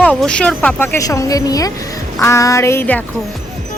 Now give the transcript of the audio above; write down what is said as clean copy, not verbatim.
অবশ্যই ওর পাপাকে সঙ্গে নিয়ে। আর এই দেখো।